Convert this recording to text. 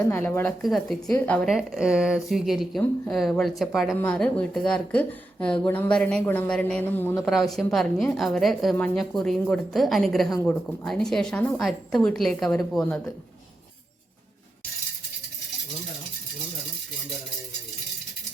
നിലവിളക്ക് കത്തിച്ച് അവരെ സ്വീകരിക്കും. വെളിച്ചപ്പാടന്മാർ വീട്ടുകാർക്ക് ഗുണം വരണേ ഗുണം വരണേ എന്ന് 3 പ്രാവശ്യം പറഞ്ഞ് അവരെ മഞ്ഞക്കുറിയും കൊടുത്ത് അനുഗ്രഹം കൊടുക്കും. അതിനുശേഷമാണ് അടുത്ത വീട്ടിലേക്ക് അവർ പോകുന്നത്. ഗുണം വരണം, ഗുണം വരണം, ഗുണം വരണേ.